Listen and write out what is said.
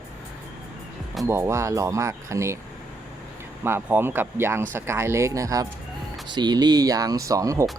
ต้องบอกว่าหล่อมากคันนี้ มาพร้อมกับยาง Skylake นะครับ ซีรีส์ยาง